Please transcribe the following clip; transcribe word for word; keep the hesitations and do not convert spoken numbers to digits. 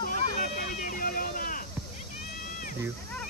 竜。